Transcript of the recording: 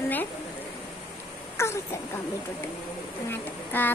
കുറച്ചെടുക്കാം beetroot. അങ്ങോട്ട്.